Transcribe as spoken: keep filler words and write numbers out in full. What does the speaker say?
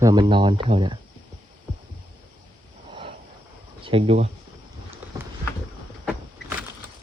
เผื่อมันนอนแถวเนี้ย เช็คดูก่อน